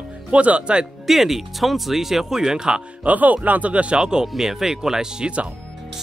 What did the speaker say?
或者在店里充值一些会员卡，而后让这个小狗免费过来洗澡。